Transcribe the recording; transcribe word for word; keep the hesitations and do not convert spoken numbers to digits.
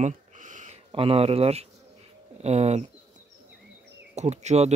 Ana arılar e, kurtçuğa.